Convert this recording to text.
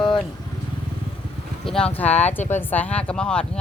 ล พี่น้องคะเจเปิ้ลสายห้าก็มาหอดเฮื